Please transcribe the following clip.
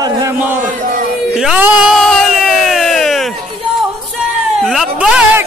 है मौला या अली लब्बैक।